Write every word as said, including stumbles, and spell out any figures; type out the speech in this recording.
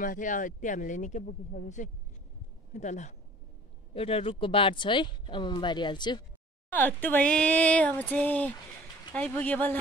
माथि यति हामीले निकै बोकिसकेको है। तल एउटा रुखको बार छ है, अब म बारिहाल्छु। त्यो भए अब चाहिँ आइपुग्यो बल्ल।